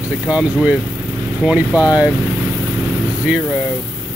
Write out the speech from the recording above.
It comes with 25-0.